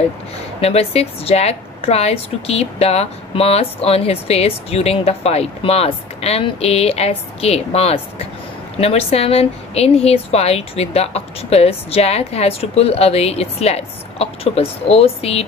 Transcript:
Number 6, Jack tries to keep the mask on his face during the fight. Mask, M-A-S-K, mask. Number 7, in his fight with the octopus, Jack has to pull away its legs. Octopus, O-C-T-O-P-U-S.